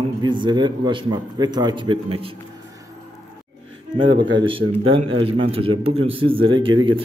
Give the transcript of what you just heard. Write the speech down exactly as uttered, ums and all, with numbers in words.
Bizlere ulaşmak ve takip etmek. Merhaba kardeşlerim, ben Ercüment Hoca. Bugün sizlere geri getir.